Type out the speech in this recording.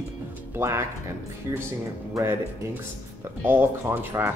Black and piercing red inks that all contrast.